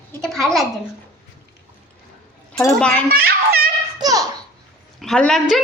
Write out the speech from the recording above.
এটা ভালো লাগছে না। হ্যালো বাই, ভালো লাগছে।